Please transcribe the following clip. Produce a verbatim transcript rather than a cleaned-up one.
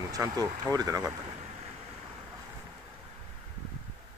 もちゃんと倒れてなかったね。